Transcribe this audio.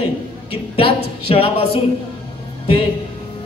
की त्याच क्षणापासून ते.